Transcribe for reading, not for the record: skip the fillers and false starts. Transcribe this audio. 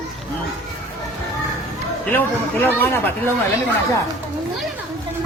Tilaw mo na ba? Tilaw mo, lami mo na siya.